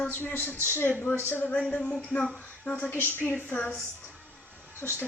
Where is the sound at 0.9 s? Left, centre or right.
Left.